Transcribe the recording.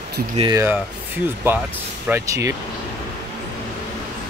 To the fuse box right here.